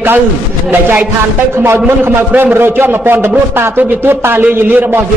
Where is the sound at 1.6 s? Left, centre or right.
Right.